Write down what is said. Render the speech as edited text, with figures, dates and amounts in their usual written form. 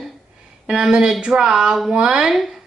And I'm going to draw 1,